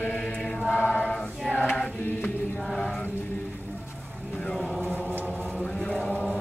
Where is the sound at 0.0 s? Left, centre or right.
Left.